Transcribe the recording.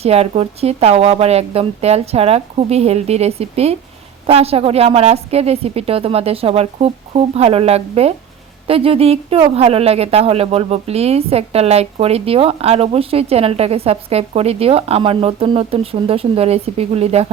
Share করছি, তাও আবার একদম তেল ছাড়া, খুবই হেলদি রেসিপি। তো আশা করি আমার আজকের রেসিপিটাও তোমাদের সবার খুব খুব ভালো লাগবে। তো যদি একটুও ভালো লাগে তাহলে বলবো প্লিজ একটা লাইক করে দিও, আর অবশ্যই চ্যানেলটাকে সাবস্ক্রাইব করে দিও আমার নতুন নতুন সুন্দর সুন্দর রেসিপিগুলি দেখা।